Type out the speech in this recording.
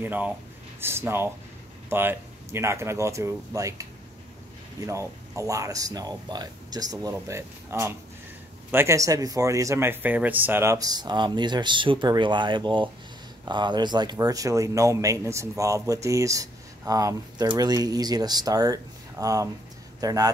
snow, but you're not going to go through, like, a lot of snow, but just a little bit. Like I said before, these are my favorite setups. These are super reliable. There's like virtually no maintenance involved with these. They're really easy to start. They're not